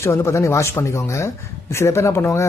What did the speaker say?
வந்து பார்த்தீங்கன்னா வாஷ் பண்ணிக்கோங்க. சில பேர் என்ன பண்ணுவாங்க,